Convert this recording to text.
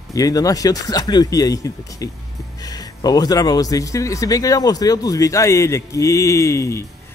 E eu ainda não achei outro WI ainda aqui pra mostrar pra vocês. Se bem que eu já mostrei outros vídeos. Ah, ele aqui.